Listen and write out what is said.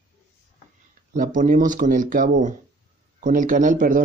La ponemos con el canal, perdón,